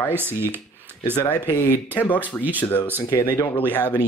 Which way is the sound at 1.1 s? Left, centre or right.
Left.